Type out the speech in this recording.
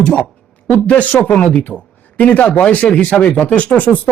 গুজব, উদ্দেশ্য প্রণোদিত। তিনি তার বয়সের হিসাবে যথেষ্ট সুস্থ।